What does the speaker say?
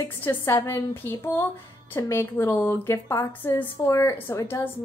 6 to 7 people to make little gift boxes for, so it does